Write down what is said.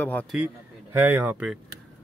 हाथी है यहाँ पे।